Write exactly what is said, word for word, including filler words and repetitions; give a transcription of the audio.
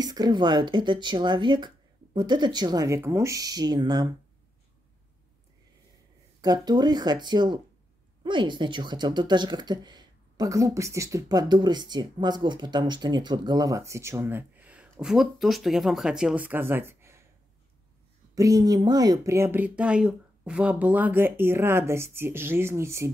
Скрывают. Этот человек, вот этот человек мужчина, который хотел, ну, я не знаю, что хотел, да даже как-то по глупости, что ли, по дурости мозгов, потому что нет, вот голова отсеченная. Вот то, что я вам хотела сказать. Принимаю, приобретаю во благо и радости жизни себе.